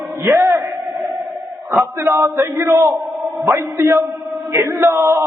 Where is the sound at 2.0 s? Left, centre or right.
Right.